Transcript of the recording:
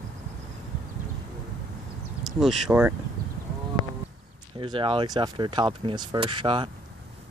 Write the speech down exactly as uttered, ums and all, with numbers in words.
A little short. Here's Alex after topping his first shot.